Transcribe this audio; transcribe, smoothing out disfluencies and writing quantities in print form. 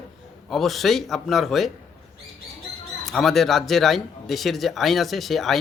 অবশ্যই আপনার হয়ে আমাদের রাজ্যের আইন, দেশের যে আইন আছে সেই আইন।